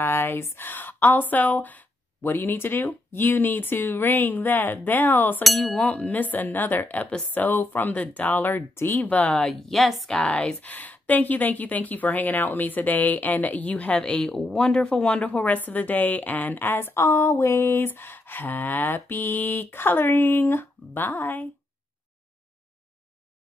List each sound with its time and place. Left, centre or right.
0.0 s speech: left
5.4 s a woman's voice: centre
5.8 s a woman's voice: left
7.3 s speech: left
9.3 s a woman's voice: centre
10.1 s speech: centre
10.6 s a woman's voice: left
17.0 s a sound: left
17.6 s speech: left